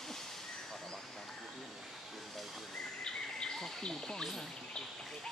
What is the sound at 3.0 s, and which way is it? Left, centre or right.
Bird, left.